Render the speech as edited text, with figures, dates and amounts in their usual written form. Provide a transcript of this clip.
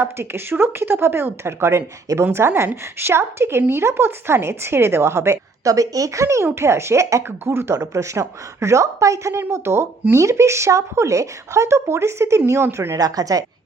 সাপটিকে সুরক্ষিতভাবে উদ্ধার করেন এবং জানান সাপটিকে নিরাপদ স্থানে ছেড়ে দেওয়া হবে। তবে এখানেই উঠে আসে এক গুরুতর প্রশ্ন, রক পাইথনের মতো নির্বিষ সাপ হলে হয়তো পরিস্থিতি নিয়ন্ত্রণে রাখা যায়।